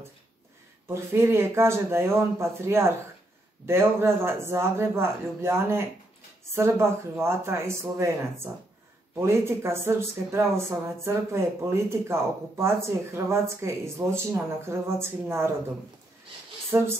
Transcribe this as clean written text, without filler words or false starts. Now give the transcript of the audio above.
Porfirije kaže da je on patrijarh Beograda, Zagreba, Ljubljane, Srba, Hrvata i Slovenaca. Politika Srpske pravoslavne crkve je politika okupacije Hrvatske i zločina nad hrvatskim narodom. Srpska